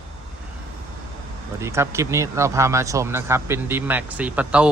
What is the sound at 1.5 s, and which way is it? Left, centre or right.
Speech, centre.